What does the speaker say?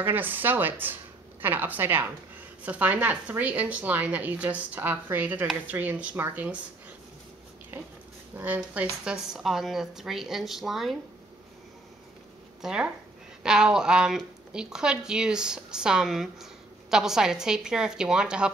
We're going to sew it kind of upside down. So find that 3-inch line that you just created, or your 3-inch markings. Okay, and place this on the 3-inch line there. Now, you could use some double-sided tape here if you want to help.